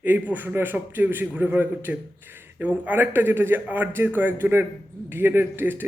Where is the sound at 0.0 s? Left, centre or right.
Right.